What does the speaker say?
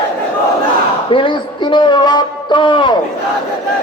ফিলিস্তিনের রক্ত।